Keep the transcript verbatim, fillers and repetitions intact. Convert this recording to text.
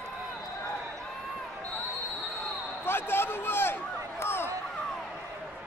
Fight the other way! Come on.